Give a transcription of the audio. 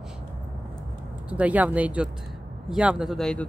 Туда явно туда идут.